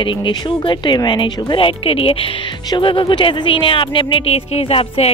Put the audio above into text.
करेंगे शुगर। तो ये मैंने शुगर ऐड करी है। शुगर का कुछ ऐसा सीन है, आपने अपने टेस्ट के हिसाब से।